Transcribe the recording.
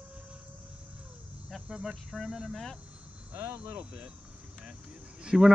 Have to put much trim in it, Matt? A little bit. See, when